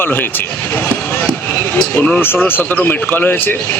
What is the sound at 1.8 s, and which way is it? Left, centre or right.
Speech, left.